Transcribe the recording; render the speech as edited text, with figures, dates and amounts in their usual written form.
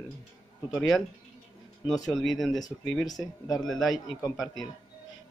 tutorial. No se olviden de suscribirse, darle like y compartir.